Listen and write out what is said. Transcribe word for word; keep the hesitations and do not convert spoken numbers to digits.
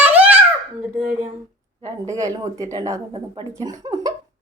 എന്നിട്ട് കാര്യം? രണ്ട് കയ്യിലും കുത്തിയിട്ടുണ്ട്, അതുകൊണ്ടൊന്നും പഠിക്കണം.